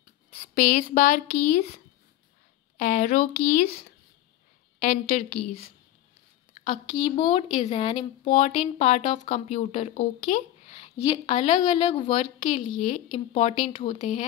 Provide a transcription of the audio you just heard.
Space bar keys, arrow keys, enter keys. A keyboard is an important part of computer. Okay, ये अलग अलग work के लिए important होते हैं।